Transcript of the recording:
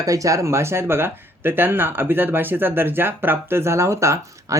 काही चार भाषा आहेत बघा, तर त्यांना अभिजात भाषेचा दर्जा प्राप्त झाला होता. आणि